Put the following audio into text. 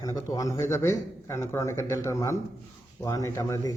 এখানে কত? ওয়ান হয়ে যাবে, কারণ ক্রোনেকার ডেল্টার মান ওয়ান। এটা আমরা লিখে।